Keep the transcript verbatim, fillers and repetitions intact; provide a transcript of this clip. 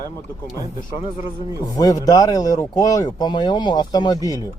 Документи, що не зрозуміло? Ви вдарили рукою по моєму автомобілю.